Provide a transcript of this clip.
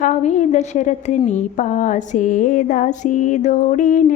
આવી દશરથની પાસે. દાસી દોડીને.